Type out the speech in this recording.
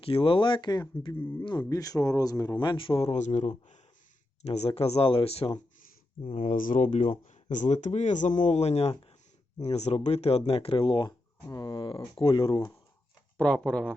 Такі лелеки, ну, більшого розміру, меншого розміру. Заказали ось, зроблю з Литви замовлення, зробити одне крило кольору прапора.